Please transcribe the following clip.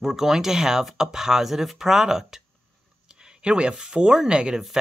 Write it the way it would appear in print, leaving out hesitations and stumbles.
We're going to have a positive product. Here we have 4 negative